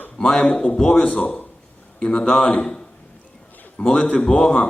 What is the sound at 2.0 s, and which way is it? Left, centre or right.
Speech, centre.